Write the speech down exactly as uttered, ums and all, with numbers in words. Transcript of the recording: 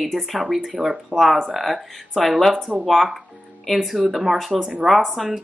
Discount retailer plaza. So I love to walk into the Marshalls and Ross.